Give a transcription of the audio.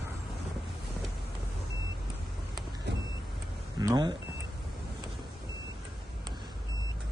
Non.